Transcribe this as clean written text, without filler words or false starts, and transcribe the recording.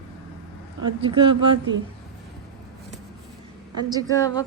अज्ज का बाती, अज्ज का।